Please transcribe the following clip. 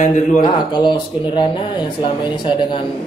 Yang dari luar itu? Kalau Schoenerana yang selama ini saya dengan